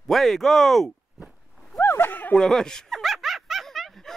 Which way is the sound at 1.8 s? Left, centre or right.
Left.